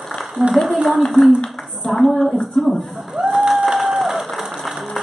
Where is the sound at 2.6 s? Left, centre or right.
Centre.